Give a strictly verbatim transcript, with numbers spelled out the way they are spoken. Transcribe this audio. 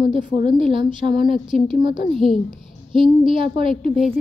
মধ্যে ফোড়ন দিলাম সামান্য এক চিমটি মতন হিং। হিং দেওয়ার পর একটু ভেজে।